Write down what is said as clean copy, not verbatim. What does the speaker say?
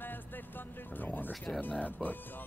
I don't understand that, but.